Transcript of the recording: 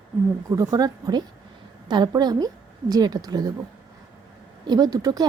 গুঁড়ো করার পরে তারপরে আমি জিরেটা তুলে দেবো। এবার দুটোকে।